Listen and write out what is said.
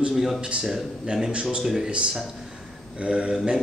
12 millions de pixels, la même chose que le S100. Même